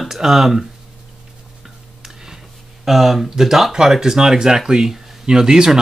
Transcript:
The dot product is not exactly, you know, these are